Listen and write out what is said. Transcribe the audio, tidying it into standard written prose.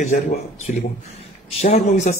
Kedjariwa swili hunu. Sha harumwa wisa